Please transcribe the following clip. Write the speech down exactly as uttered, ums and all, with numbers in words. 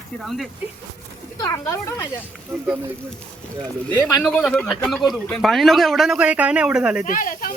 तू अंगावर उडव माझ्या. ए, मान नको, असं झटका नको तू. पाणी नको, एवढं नको. हे काय नाही एवढं झालं ते.